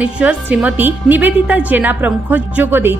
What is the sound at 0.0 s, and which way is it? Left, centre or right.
A woman's voice, centre.